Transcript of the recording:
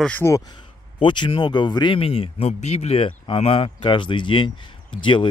Прошло очень много времени, но Библия, она каждый день делает.